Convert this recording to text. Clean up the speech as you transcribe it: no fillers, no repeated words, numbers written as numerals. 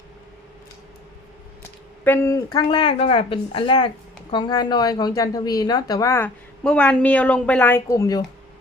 เป็นครั้งแรกเนาะค่ะเป็นอันแรกของฮานอยของจันทวีเนาะแต่ว่าเมื่อวานมีเอาลงไปไลน์กลุ่มอยู่